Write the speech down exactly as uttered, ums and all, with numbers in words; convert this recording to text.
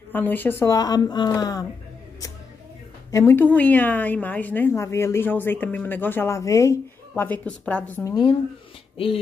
À noite o celular... A, a... É muito ruim a imagem, né? Lavei ali, já usei também meu negócio, já lavei. Lavei aqui os pratos dos meninos. E...